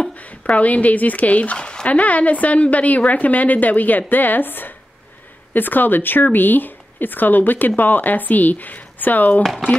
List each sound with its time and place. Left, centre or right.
0.5 s speech: left
1.6 s speech: left
1.9 s speech: left